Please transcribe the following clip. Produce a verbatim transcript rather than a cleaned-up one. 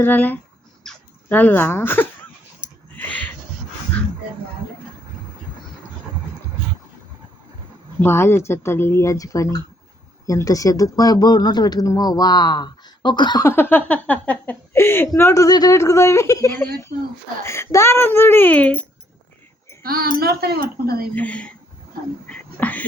రాలే రాలేదా? బాగా చేస్తారు తల్లి మంచి పని. ఎంత శ్రద్ధ. బో నోట పెట్టుకుంది మో వా ఒక నోటు సీటు పెట్టుకుందా. దారం చూడి. నోటితోనే పట్టుకుంటుంది.